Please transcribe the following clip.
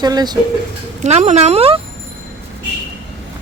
চলে এসো, নামো নামো।